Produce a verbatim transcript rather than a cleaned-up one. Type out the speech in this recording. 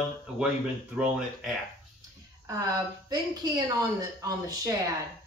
What you've been throwing it at? Uh, been keying on the on the shad.